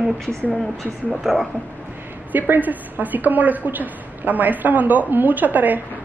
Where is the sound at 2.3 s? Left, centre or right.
Right.